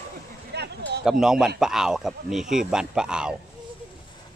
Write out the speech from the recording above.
กับหนองบ้านปะอาวครับ นี่คือบ้านปะอาว